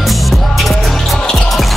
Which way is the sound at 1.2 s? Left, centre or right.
Centre.